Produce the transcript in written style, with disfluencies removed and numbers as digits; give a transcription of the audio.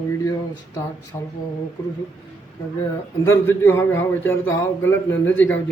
Video start ચાલુ હું કરું છું, કારણ કે અંધારું થઈ ગયું હવે. હવે અત્યારે તો હાવ ગલતને નજીક આવી.